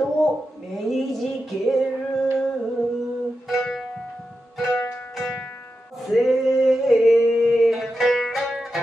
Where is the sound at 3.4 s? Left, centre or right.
Centre.